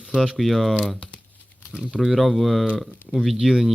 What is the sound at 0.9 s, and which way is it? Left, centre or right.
Crumpling, left.